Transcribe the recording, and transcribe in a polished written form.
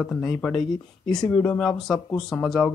नहीं पड़ेगी। इसी वीडियो में आप सब कुछ समझ जाओगे।